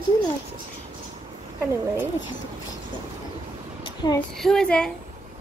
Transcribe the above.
You like it. Anyway, I can't. Guys, who is it?